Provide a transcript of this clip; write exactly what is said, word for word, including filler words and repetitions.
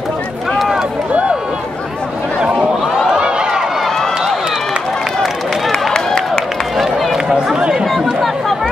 Pass is incomplete.